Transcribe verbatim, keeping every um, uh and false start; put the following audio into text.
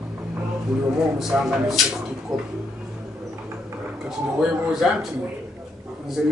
Buli omu omusanga ne soft copy. Kati neweebuuza nti nze.